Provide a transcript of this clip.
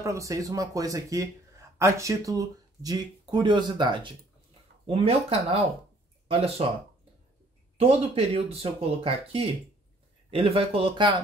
Para vocês uma coisa aqui a título de curiosidade. O meu canal, olha só, todo período, se eu colocar aqui, ele vai colocar.